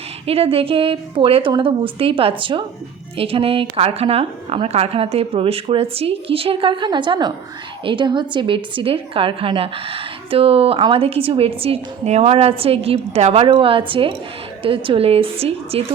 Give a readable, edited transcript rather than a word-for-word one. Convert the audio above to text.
এটা দেখে পড়ে তোমরা তো বুঝতেই পারছো এখানে কারখানা, আমরা কারখানাতে প্রবেশ করেছি। কিসের কারখানা জানো? এটা হচ্ছে বেডশিটের কারখানা। তো আমাদের কিছু বেডশিট নেওয়ার আছে, গিফট দেওয়ারও আছে, তো চলে এসেছি। যেহেতু।